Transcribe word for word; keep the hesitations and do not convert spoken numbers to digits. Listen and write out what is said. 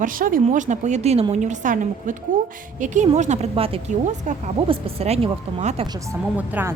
Варшаві можна по єдиному універсальному квитку, який можна придбати в кіосках або безпосередньо в автоматах вже в самому транспорті.